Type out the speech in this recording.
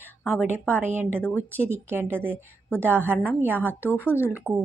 അവിടെ പറയേണ്ടത്, ഉച്ചരിക്കേണ്ടത്. ഉദാഹരണം, യാ ഹത്തൂഫു ദുൽ.